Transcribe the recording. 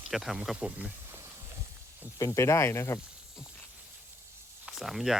จะทำครับผมนะ เป็นไปได้นะครับ สามอย่าง